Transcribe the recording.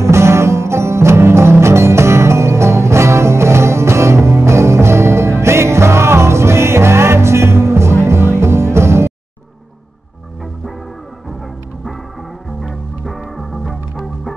Because we had to.